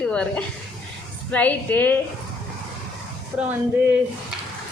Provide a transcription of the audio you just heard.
பாருங்க, ஸ்ப்ரைட்டு, அப்புறம் வந்து.